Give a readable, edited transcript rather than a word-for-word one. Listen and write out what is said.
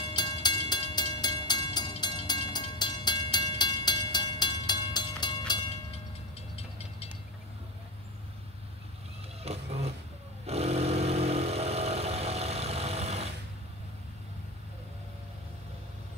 (no speech)